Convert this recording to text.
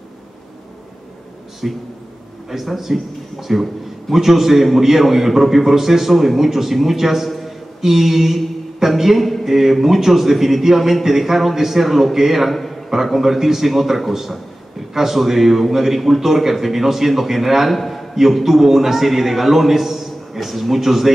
Sí, ahí está, sí, sí. Muchos murieron en el propio proceso, muchos y muchas, y también muchos definitivamente dejaron de ser lo que eran para convertirse en otra cosa. El caso de un agricultor que terminó siendo general y obtuvo una serie de galones, a veces muchos de